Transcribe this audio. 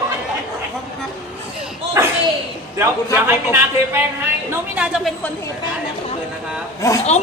โอเค เดี๋ยวให้มีนาเทแป้งให้ น้องมีนาจะเป็นคนเทแป้งนะคะ นะครับ อ๋อ